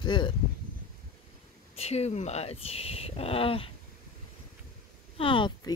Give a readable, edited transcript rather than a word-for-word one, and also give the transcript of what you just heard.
Bit too much. I don't think.